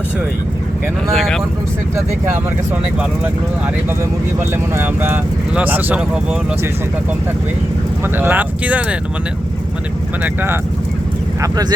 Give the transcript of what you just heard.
অবশ্যই, কেননা কন্ট্রোল সেটটা দেখে আমার কাছে অনেক ভালো লাগলো। আর এইভাবে মুরগি পাললে মনে হয় আমরা লাভজনক হবো, লসের সংখ্যা কম থাকবে। মানে লাভ কি জানেন, মানে মানে মানে একটা আপনার যে।